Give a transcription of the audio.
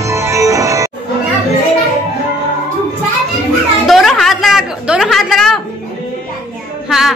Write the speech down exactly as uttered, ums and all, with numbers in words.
दोनों हाथ लगा, दोनों हाथ लगाओ। हाँ।